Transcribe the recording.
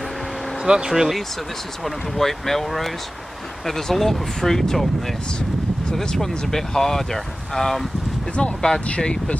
So that's really, so this is one of the white Melrose. Now there's a lot of fruit on this, so this one's a bit harder. It's not a bad shape as